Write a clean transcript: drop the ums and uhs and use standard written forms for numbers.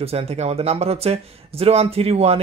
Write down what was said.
Channel থেকে। আমাদের number হচ্ছে 01318।